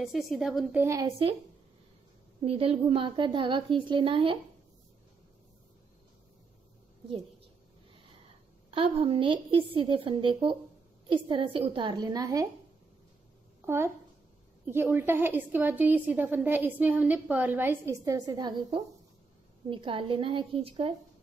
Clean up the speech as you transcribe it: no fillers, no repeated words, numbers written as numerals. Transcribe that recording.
जैसे सीधा बुनते हैं ऐसे नीडल घुमाकर धागा खींच लेना है। ये देखिए, अब हमने इस सीधे फंदे को इस तरह से उतार लेना है और ये उल्टा है। इसके बाद जो ये सीधा फंदा है इसमें हमने पर्ल वाइज इस तरह से धागे को निकाल लेना है खींचकर।